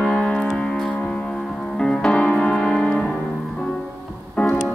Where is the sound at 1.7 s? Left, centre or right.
Centre.